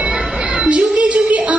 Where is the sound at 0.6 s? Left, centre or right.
Right.